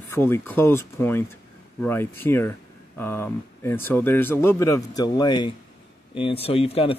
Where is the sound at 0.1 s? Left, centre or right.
Centre.